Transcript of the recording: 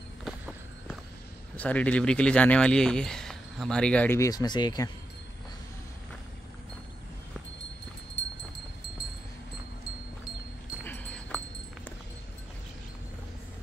सारी डिलीवरी के लिए जाने वाली है ये, हमारी गाड़ी भी इसमें से एक है।